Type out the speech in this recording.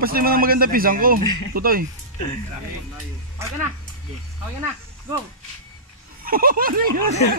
Basta mo ng maganda pisang ko. Tutoy. Okay ka na. Okay ka na. Go.